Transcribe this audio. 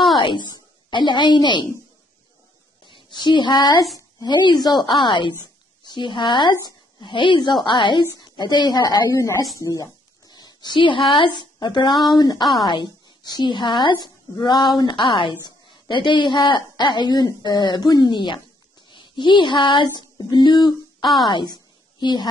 Eyes، العينين. She has hazel eyes. She has hazel eyes. لديها أعين عسلية. She has a brown eye. She has brown eyes. لديها أعين بنية. He has blue eyes. He.